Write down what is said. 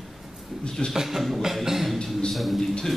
It was just underway in 1972.